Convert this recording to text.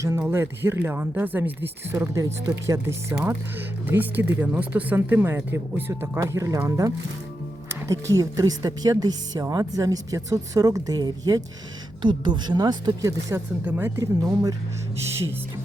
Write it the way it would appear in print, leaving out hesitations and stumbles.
LED гірлянда замість 249 150, 290 сантиметрів. Ось отака гірлянда. Такі 350 замість 549. Тут довжина 150 сантиметрів, номер 6.